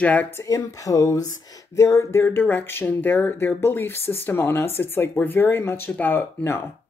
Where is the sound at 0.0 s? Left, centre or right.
Left.